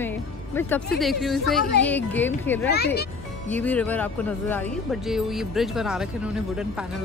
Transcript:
मैं तब से देख रही हूँ इसे, ये एक गेम खेल रहा है। ये भी रिवर आपको नजर आ रही है, बट जो ये ब्रिज बना रखे हैं उन्होंने वुडन पैनल।